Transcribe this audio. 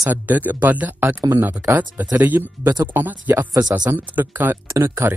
ለማሳደግ ባለ አቅምና ብቃት በተለይም በተቋማት የአፈጻጸም ጥንካሬ።